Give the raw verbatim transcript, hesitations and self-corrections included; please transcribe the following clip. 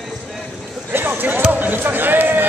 There you go, Tim. It's open. It's open.